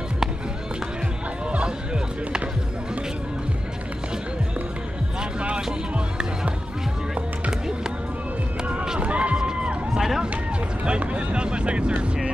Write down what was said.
Side out? That was my second serve.